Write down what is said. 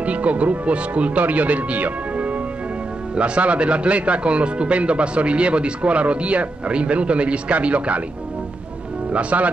Antico gruppo scultorio del Dio. La sala dell'atleta con lo stupendo bassorilievo di scuola Rodia rinvenuto negli scavi locali. La sala